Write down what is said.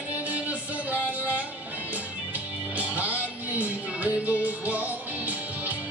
In the sunlight light, hide me the rainbow's wall.